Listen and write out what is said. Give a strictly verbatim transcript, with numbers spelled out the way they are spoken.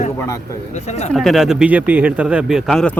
ಬಣ ಆಗ್ತಾ ಇದೆ. ಯಾಕಂದರೆ ಅದು B J P ಹೇಳ್ತಾರೆ, ಬಿ ಕಾಂಗ್ರೆಸ್.